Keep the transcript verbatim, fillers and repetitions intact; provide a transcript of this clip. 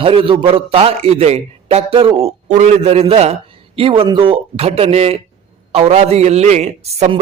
ಹರಿದು ಬರುತ್ತಾ ಇದೆ. ಟ್ರ್ಯಾಕ್ಟರ್ ಉರುಳಿದ್ದರಿಂದ ಈ ಒಂದು ಘಟನೆ ಔರಾದಿಯಲ್ಲಿ ಸಂಭ.